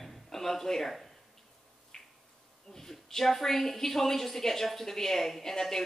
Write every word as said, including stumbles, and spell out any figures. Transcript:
A month later. Jeffrey, he told me just to get Jeff to the V A and that they